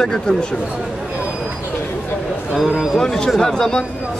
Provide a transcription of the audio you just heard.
Götürmüşüm. Onun için her zaman.